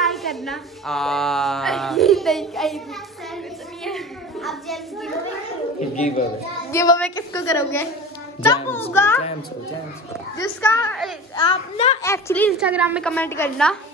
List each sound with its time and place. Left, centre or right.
0.0 s a woman's voice: centre
3.8 s a sound: centre
5.8 s speech: left
6.7 s a woman's voice: centre
8.9 s a woman's voice: centre
10.6 s a woman's voice: centre
11.3 s a woman's voice: centre
12.0 s a woman's voice: centre